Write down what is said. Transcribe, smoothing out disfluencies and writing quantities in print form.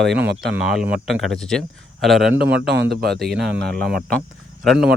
பார்த்திங்கன்னா மொத்தம் 4 மட்டம் கிடச்சிச்சு. அதில் 2 மட்டம் வந்து பார்த்திங்கன்னா நல்ல மட்டம், 2.